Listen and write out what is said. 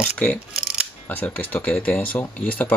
Que hacer que esto quede tenso y esta parte.